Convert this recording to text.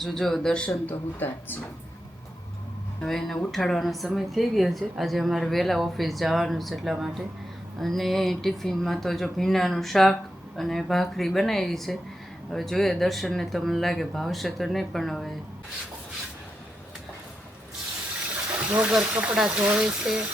જો દર્શન તો હુતા જ છે. હવે એને ઉઠાડવાનો સમય થઈ ગયો છે. આજે અમારે વહેલા ઓફિસ જવાનું છે એટલા માટે. અને ટિફિનમાં તો જો ભીંડાનું શાક અને ભાખરી બનાવી છે. હવે જોઈએ, દર્શનને તો મને લાગે ભાવશે તો નહીં, પણ હવે. જોગર કપડાં ધોવે છે.